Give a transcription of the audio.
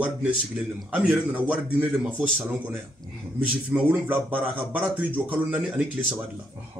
Wari di ne sigilen de ma. Ami yɛrɛ nana wari di ne de ma fo salon kɔnɔ yan. Misi finman 7 baara, a ka baara tiri jɔ kalo 4 ani tile 3 de la.